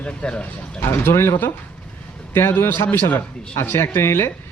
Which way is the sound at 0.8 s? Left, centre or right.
Left.